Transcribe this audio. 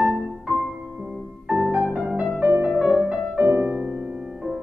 (no speech)